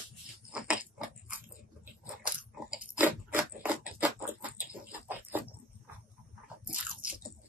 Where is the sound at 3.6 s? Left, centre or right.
Centre.